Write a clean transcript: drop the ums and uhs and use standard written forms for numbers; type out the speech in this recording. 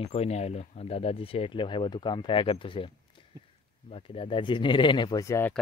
કોઈ નહીં આવેલું. દાદાજી છે એટલે ભાઈ બધું કામ થયા કરતું છે. બાકી દાદાજી નહીં રહે ને પછી આ.